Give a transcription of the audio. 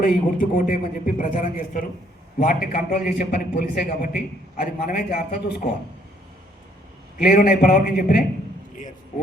ఈ గుర్తు కోటేయమని చెప్పి ప్రచారం చేస్తారు. వాటిని కంట్రోల్ చేసే పని పోలీసే కాబట్టి అది మనమే జాగ్రత్తగా చూసుకోవాలి. క్లియర్ ఉన్నాయి ఇప్పటివరకు నేను చెప్పినాయి?